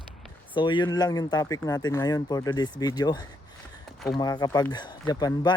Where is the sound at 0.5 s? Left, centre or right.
Centre.